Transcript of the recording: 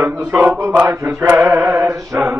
The scope of my transgression.